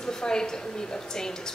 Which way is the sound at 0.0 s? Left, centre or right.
Centre.